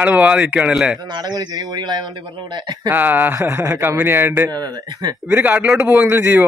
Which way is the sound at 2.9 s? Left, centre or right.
Right.